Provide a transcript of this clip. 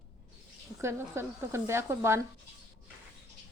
ลุกขึ้นลุกขึ้นลุกขึ้นไปเอาฟุตบอล